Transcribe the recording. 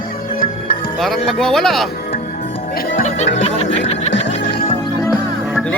Parang magwawala ah. Oh, di ba?